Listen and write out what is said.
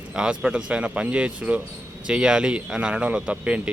Hospitals అయినా పనిచేయచ్చు, చేయాలి అని అనడంలో తప్పేంటి?